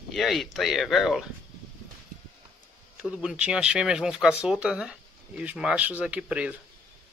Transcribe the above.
E aí, tá aí a gaiola. Tudo bonitinho, as fêmeas vão ficar soltas, né? E os machos aqui presos.